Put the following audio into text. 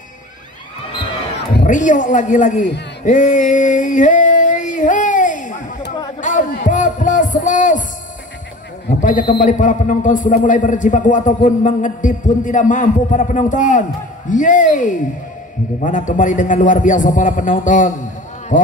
Rio lagi-lagi. Hey hey hey. 14-11. Nampaknya kembali para penonton sudah mulai berjibaku ataupun mengedip pun tidak mampu para penonton. Yeay. Bagaimana kembali dengan luar biasa para penonton.